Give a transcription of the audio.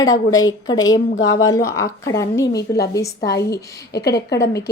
కూడా ఎక్కడ ఏం కావాలో అక్కడ అన్నీ మీకు లభిస్తాయి. ఎక్కడెక్కడ మీకు.